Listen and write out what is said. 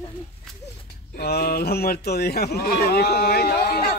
Hola, muerto de hambre, le dijo ella.